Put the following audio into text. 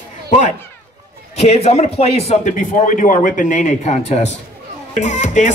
But, kids, I'm going to play you something before we do our Whippin' Nae Nae contest. Dance.